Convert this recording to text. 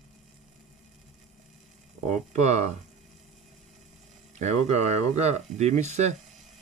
Opa. Evo ga, evo ga, dimi se.